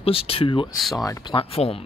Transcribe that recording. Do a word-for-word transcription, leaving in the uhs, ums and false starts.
was two side platforms.